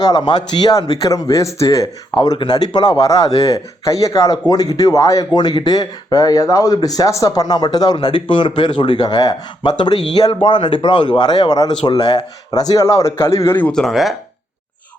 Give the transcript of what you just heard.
காலமாக சியான் விக்ரம் வேஸ்ட்டு, அவருக்கு நடிப்பெல்லாம் வராது, கையை காலை கோணிக்கிட்டு வாயை கோணிக்கிட்டு ஏதாவது இப்படி சேஷ்டை பண்ணால் மட்டும்தான் அவர் நடிப்புங்கிற பேர் சொல்லியிருக்காங்க, மற்றபடி இயல்பான நடிப்பெல்லாம் அவருக்கு வரைய வரான்னு சொல்ல ரசிகர்கள்லாம் அவரை கழுவி கழுவி ஊற்றுனாங்க.